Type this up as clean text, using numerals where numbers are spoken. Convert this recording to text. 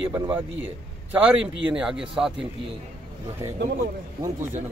बनवा दिए, 4 MPA ने आगे 7 MPA जो है उनको जन्म।